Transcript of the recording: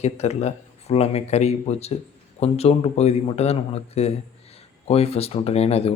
தெரில, ஃபுல்லாமே கருகி போச்சு. கொஞ்சோண்டு பகுதி மட்டும் தான் நம்மளுக்கு கோஎஃப்எஸ் 29 அது.